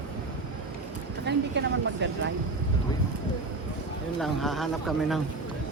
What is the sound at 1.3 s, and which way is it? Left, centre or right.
Speech, right.